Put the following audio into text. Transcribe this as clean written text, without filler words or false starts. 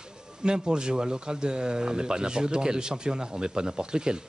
N'importe joueur local de, Ah, mais pas n'importe qui joue dans lequel. Le championnat. On met pas n'importe lequel.